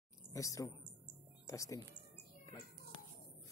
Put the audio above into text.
Estro testing.